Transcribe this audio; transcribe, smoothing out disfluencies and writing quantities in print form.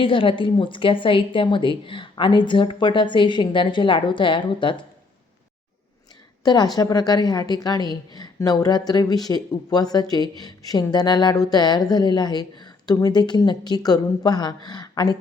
घरातील मोजक्या साहित्यामध्ये आणि झटपट असे शेंगदाण्याचे लाडू तयार होतात. तर अशा प्रकारे ह्या ठिकाणी नवरात्र विशेष उपवासाचे शेंगदाणा लाडू तयार झालेला आहे. तुम्ही देखील नक्की करून पहा आणि.